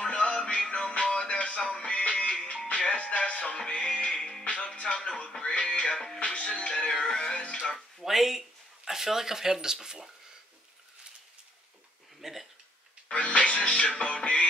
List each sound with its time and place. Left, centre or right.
0.0 s music: left
1.3 s music: left
4.2 s music: centre
4.5 s music: left
7.0 s music: centre
7.3 s music: left
8.0 s speech: centre
12.2 s a sound: centre
13.1 s music: left